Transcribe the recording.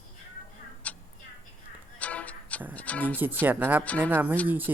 ยิงเฉียดๆนะครับ แนะนำให้ยิง